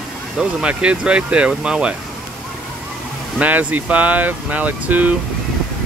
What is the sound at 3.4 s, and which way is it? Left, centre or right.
Speech, right.